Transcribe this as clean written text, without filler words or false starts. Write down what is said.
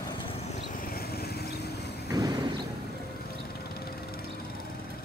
(no speech)